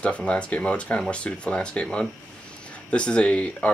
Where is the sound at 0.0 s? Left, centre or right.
Centre.